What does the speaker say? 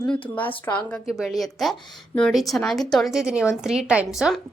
ತುಂಬ ಸ್ಟ್ರಾಂಗಾಗಿ ಬೆಳೆಯುತ್ತೆ. ನೋಡಿ, ಚೆನ್ನಾಗಿ ತೊಳೆದಿದ್ದೀನಿ ಒಂದು 3 ಟೈಮ್ಸು.